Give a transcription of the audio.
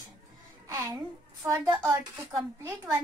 And for the earth to complete one